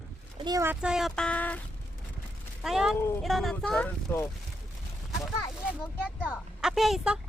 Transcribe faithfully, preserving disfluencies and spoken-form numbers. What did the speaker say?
우리 왔어요, 아빠. 라이언, 일어났어? 잘했어. 아빠, 얘 먹였어. 앞에 있어.